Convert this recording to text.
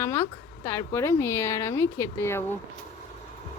নামাক, তারপরে মেয়ে আর আমি খেতে যাব।